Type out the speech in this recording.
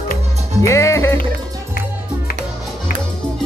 Yeah.